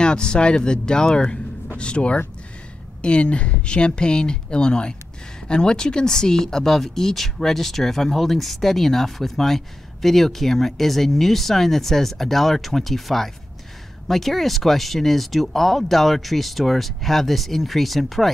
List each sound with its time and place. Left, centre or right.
0.0 s speech: left; by 18.3 s centre